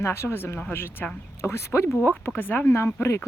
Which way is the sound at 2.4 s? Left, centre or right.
Left.